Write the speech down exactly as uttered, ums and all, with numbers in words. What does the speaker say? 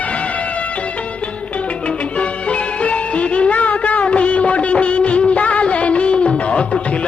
సిరిలాగా నీ ఒడిని నిండాలని. ఆకు చిల.